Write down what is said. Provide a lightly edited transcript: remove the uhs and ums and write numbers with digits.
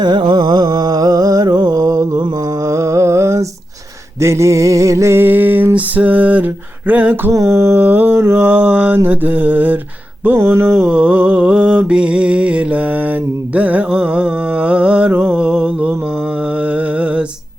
Ar olmaz. Delilim sırrı Kur'an'dır, bunu bilen de ar olmaz.